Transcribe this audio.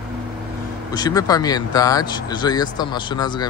Musimy pamiętać, że jest to maszyna z